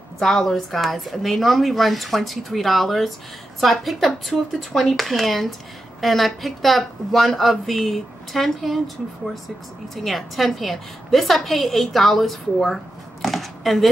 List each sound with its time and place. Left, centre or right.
0.2 s a woman's voice: centre